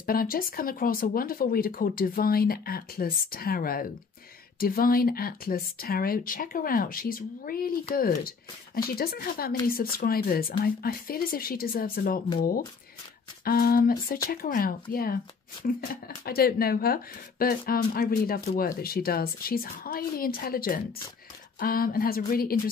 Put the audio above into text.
But I've just come across a wonderful reader called Divine Atlas Tarot. Divine Atlas Tarot. Check her out. She's really good. And she doesn't have that many subscribers. And I feel as if she deserves a lot more. So check her out. Yeah. I don't know her, but I really love the work that she does. She's highly intelligent and has a really interesting